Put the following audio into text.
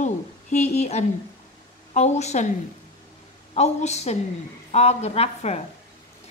He is an oceanographer.